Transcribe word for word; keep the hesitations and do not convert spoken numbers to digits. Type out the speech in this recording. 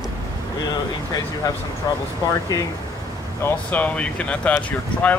you know, in case you have some troubles parking. Also, you can attach your tri